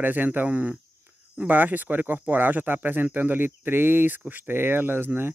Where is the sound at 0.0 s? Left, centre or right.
Right.